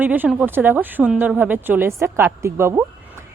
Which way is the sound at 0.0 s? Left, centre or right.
Centre.